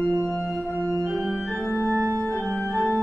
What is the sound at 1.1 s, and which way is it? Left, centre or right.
Organ, centre.